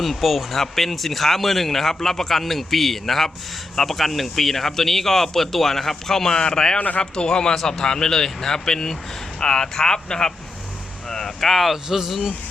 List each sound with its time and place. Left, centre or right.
0.0 s speech: centre
6.7 s speech: left
7.0 s a man's voice: centre
7.5 s speech: centre
11.9 s speech: centre